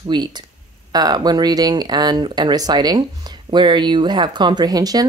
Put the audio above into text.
Suite when reading and reciting, where you have comprehension.